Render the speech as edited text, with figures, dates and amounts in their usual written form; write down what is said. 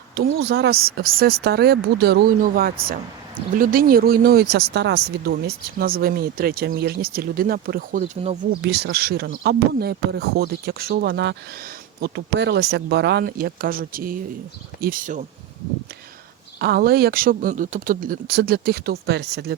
Тому зараз все старе буде руйнуватися. В людині руйнується стара свідомість, назвемо її третя мірність, і людина переходить в нову, більш розширену, або не переходить, якщо вона от уперлась як баран, як кажуть, і все. Але якщо, тобто це для тих, хто вперся, для